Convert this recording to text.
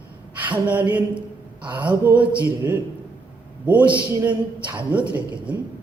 하나님 아버지를 모시는 자녀들에게는.